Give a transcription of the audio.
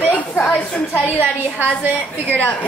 Big prize from Teddy that he hasn't figured out yet.